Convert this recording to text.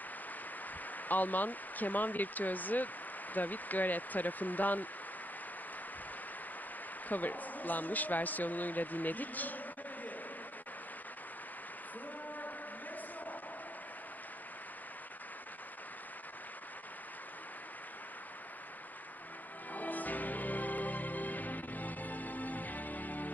Alman keman virtüözü David Garrett tarafından coverlanmış versiyonuyla dinledik.